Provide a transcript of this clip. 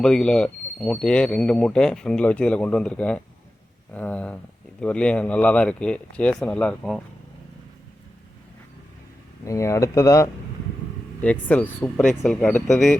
50 kilo மூட்டையே 2 மூட்டை ஃப்ரண்டில் வச்சு இதில் கொண்டு வந்திருக்கேன். இது வரலையும் நல்லா தான் இருக்குது. சேஸும் நல்லாயிருக்கும். நீங்கள் அடுத்ததாக எக்ஸல், சூப்பர் எக்ஸலுக்கு அடுத்தது.